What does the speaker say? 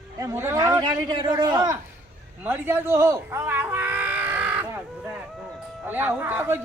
એ મોટો ઠાલી ઠાલી ટેડો. મરી જાય ડોહો. અલ્યા હું કાં.